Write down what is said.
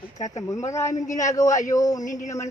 Tatamo, maraming ginagawa yun. Hindi naman.